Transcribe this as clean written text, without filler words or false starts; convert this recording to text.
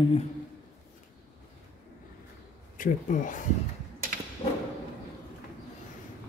Triple.